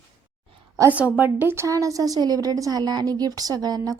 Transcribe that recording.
असो, बड्डे छान असा सेलिब्रेट झाला आणि गिफ्ट सगळ्यांना.